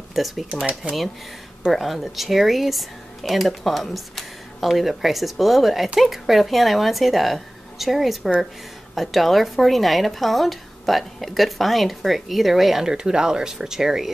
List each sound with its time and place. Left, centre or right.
0.1 s speech: centre
0.8 s speech: right
1.7 s speech: centre